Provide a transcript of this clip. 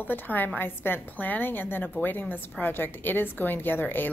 All the time I spent planning and then avoiding this project, it is going together a